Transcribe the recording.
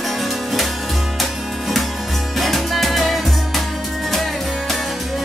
And I remember.